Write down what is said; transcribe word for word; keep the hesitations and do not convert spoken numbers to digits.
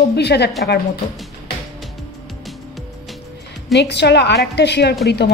চব্বিশ হাজার টাকার মতো। নেক্সট চলো আর একটা শেয়ার করি তোমার।